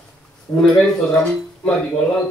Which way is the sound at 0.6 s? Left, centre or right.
Centre.